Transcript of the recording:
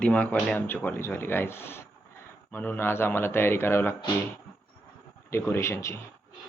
दिमागवाले आमचे कॉलेजवाले गाईज, म्हणून आज आम्हाला तयारी करावी लागते डेकोरेशनची.